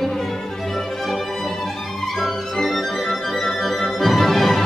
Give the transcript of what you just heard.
(no speech)